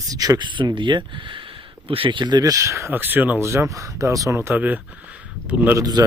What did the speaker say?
Çöksün diye bu şekilde bir aksiyon alacağım. Daha sonra tabi bunları düzelteceğim.